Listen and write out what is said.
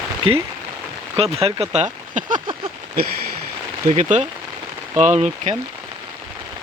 কি কথার কথা দেখে তো অনুক্ষণ।